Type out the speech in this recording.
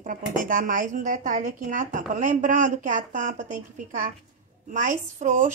Pra poder dar mais um detalhe aqui na tampa. Lembrando que a tampa tem que ficar mais frouxa.